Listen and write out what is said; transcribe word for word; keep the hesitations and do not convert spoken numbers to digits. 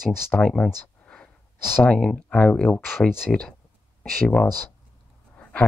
Statement saying how ill-treated she was, how